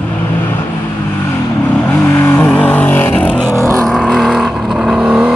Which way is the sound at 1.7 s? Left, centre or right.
Left.